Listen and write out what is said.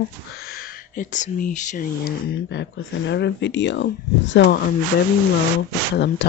It's me, Cheyenne, back with another video. So I'm very low because I'm